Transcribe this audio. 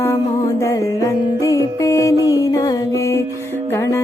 ಮೊದಲ್ ವಂದಿಪೆ ನಿನಗೆ. ಗಣ.